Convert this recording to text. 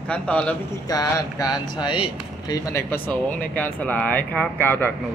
ขั้นตอนและวิธีการการใช้ครีมอเนกประสงค์ในการสลายคราบกาวดักหนู